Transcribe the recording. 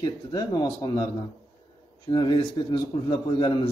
Ketdida namozxonlardan. Shuni velosipedimizni qulflab qo'yganimiz.